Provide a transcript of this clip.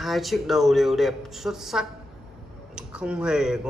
Hai chiếc đầu đều đẹp xuất sắc, không hề có.